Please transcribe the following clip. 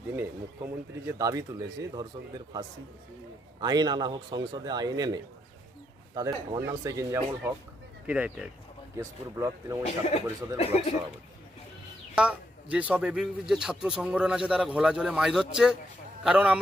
দিনে মুখ্যমন্ত্রী যে দাবি তুলেছে ধর্ষকদের ফাঁসি আইন আনা হোক, সংসদে আইন এনে তাদের। আমার নাম শেখ ইনজামুল হক। কি দায়িত্বে আছে? কেশপুর ব্লক তৃণমূল ছাত্র পরিষদের ব্লক সভাপতি। যেসব এবিভিপির যে ছাত্র সংগঠন আছে তারা ঘোলা জলে মাছ ধরছে, কারণ আমরা।